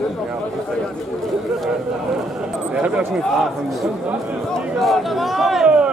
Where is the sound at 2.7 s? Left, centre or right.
Right.